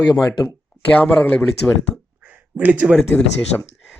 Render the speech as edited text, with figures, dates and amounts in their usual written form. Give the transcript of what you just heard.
സ്വാഭാവികമായിട്ടും ക്യാമറകളെ വിളിച്ചു വരുത്തും. വിളിച്ചു വരുത്തിയതിന് ശേഷം.